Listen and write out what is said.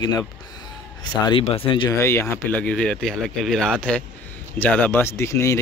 लेकिन अब सारी बसें जो है यहाँ पे लगी हुई रहती है। हालांकि अभी रात है, ज़्यादा बस दिख नहीं रही।